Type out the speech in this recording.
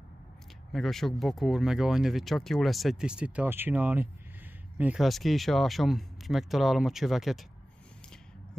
Meg a sok bokor, meg a növény. Csak jó lesz egy tisztítást csinálni. Még ha ezt ki is ásom, és megtalálom a csöveket.